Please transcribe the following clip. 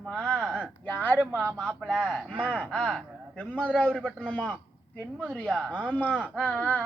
யாருமா மாப்பிள? அம்மா, தென்மதுராபுரி பட்டணமா. தென்மதுரையா? ஆமா.